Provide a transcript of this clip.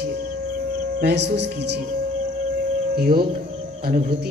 महसूस कीजिए, योग अनुभूति।